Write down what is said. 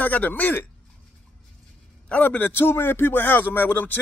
I got to admit it. I done been to too many people's houses, man, with them.